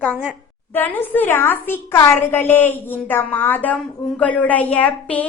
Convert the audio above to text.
தனுசு ராசிக்காரர்களே, இந்த மாதம் உங்களுடைய